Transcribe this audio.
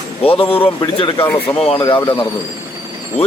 ബോധപൂർവം പിടിച്ചെടുക്കാനുള്ള ശ്രമമാണ് രാവിലെ നടന്നത്.